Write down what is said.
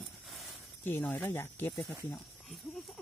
เจ๊น้อยเราอยากเก็บเลยค่ะพี่น้อง